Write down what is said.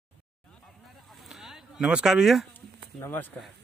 नमस्कार भैया। नमस्कार।